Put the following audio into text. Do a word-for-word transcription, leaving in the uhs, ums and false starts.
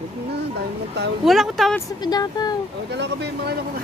Huwag na, dahil mo ng towel. Wala ko towel sa Davao. Oh, dala ko ba yung marami akong.